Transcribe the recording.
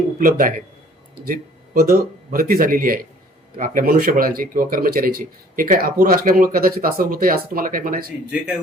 उपलब्ध आहेत, जे पदं भरती झालेली आहे आपल्या मनुष्यबळांची किंवा कर्मचाऱ्यांची, हे काय अपुरं असल्यामुळे कदाचित असं होतंय, असं तुम्हाला काय म्हणायचं? जे काय.